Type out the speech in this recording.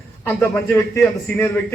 అంత మంచి వ్యక్తి, అంత సీనియర్ వ్యక్తి.